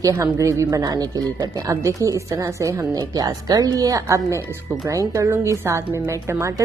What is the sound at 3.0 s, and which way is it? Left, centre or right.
Speech, right.